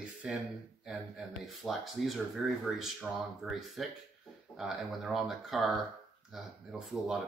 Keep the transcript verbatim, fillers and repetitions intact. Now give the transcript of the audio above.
Thin and, and they flex. These are very, very strong, very thick, uh, and when they're on the car, uh, it'll fool a lot of